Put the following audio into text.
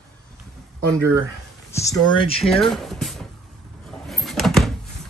Under storage here.